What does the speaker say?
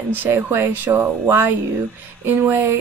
谁会说外语，因为。